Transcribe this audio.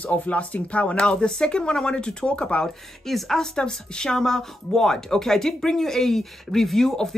Of lasting power. Now, the second one I wanted to talk about is Asdaaf's Shama Ward. Okay, I did bring you a review of